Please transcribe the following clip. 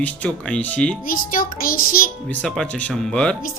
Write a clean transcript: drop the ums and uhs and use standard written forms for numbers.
20 चोक 80. 20 चोक 80. 20 पाचे 100. 20.